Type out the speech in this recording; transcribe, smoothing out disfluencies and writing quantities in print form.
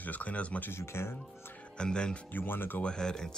Just clean it as much as you can. And then you want to go ahead and